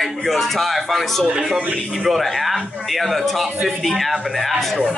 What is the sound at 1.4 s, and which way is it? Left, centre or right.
Speech, centre.